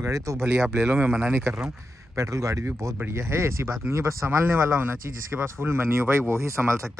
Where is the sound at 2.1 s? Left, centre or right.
Right.